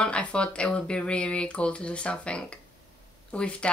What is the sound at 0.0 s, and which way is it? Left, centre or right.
A woman's voice, left.